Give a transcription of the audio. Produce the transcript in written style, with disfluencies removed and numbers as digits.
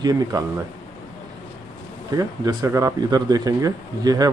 ये निकालना है, ठीक है। जैसे अगर आप इधर देखेंगे ये है।